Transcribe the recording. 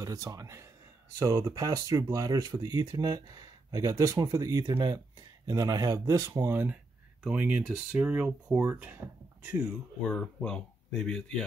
That it's on. So the pass-through bladders for the Ethernet, I got this one for the Ethernet, and then I have this one going into serial port 2, or well, maybe it, yeah,